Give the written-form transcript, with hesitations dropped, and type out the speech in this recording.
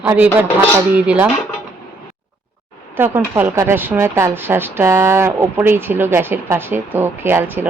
আর এবার ঢাকা দিয়ে দিলাম। তখন ফল কাটার সময় তালশাঁসটা ওপরেই ছিল গ্যাসের পাশে, তো খেয়াল ছিল।